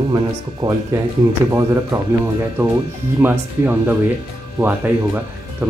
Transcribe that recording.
मैंने उसको कॉल किया है कि नीचे बहुत ज़्यादा प्रॉब्लम हो गया है, तो he must be on the way, वो आता ही होगा। तो।